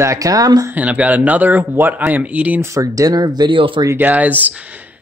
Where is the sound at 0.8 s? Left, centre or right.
Right.